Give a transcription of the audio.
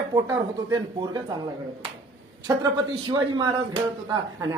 पोटावर होत होते आणि पोरग चांगला घडत होता. छत्रपती शिवाजी महाराज घडत होता आणि.